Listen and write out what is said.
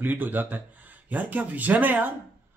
हो जाता है। यार क्या विजन है यार।